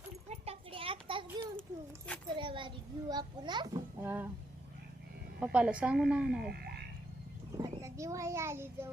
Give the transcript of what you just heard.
फटाकडे आताच घेऊन ठेवू, शुक्रवारी घेऊ आपण हा. हा, पप्पाला सांगू ना आणायला. आता दिवाळी आली जवळ.